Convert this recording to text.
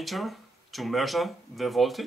To measure the voltage.